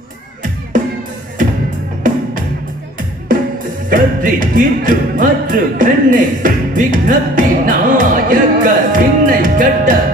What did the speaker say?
கற்றி தீற்று மாற்று கண்ணை விக்னத்தி நாயக விண்ணை கட்ட.